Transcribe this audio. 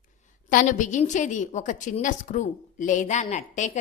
తను బిగించేది ఒక చిన్న స్క్రూ లేదా నట్టే.